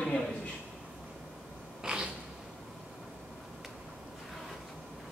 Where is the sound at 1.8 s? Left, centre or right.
Centre.